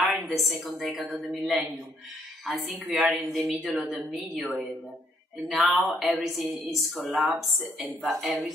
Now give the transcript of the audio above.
Are in the second decade of the millennium. I think we are in the middle of the Medioevo, and now everything is collapsed and